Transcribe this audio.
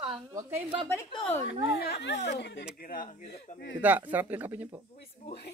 Huwag kayong babalik doon. Tita, sarap yung kape niyo po.